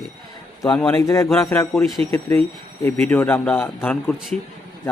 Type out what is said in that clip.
তো আমি অনেক জায়গায় ঘোরাফেরা করি, সেই ক্ষেত্রেই এই ভিডিওটা আমরা ধারণ করছি।